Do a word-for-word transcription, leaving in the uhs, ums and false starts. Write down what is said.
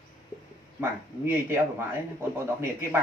បាទងាយទេអត់ពិបាកទេណាបងប្អូនទាំងគ្នាគេបាទ។